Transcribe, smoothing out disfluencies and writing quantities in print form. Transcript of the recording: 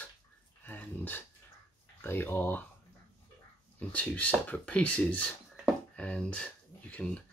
And they are in two separate pieces, and you can